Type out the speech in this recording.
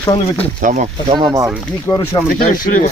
Şu anda vekilim. Tamam abi. Bir konuşalım. Vekilim şuraya.